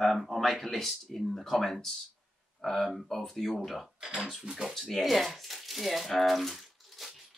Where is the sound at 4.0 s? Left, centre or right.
Centre.